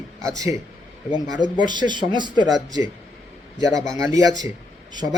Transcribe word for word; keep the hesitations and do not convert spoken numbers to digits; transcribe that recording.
আছে এবং ভারতবর্ষের সমস্ত রাজ্যে যারা বাঙালি আছে সবাই।